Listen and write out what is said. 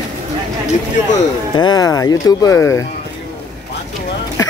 YouTuber. Ha, YouTuber.